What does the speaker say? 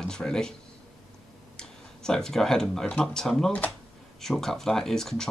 Really. So if we go ahead and open up the terminal, shortcut for that is Control.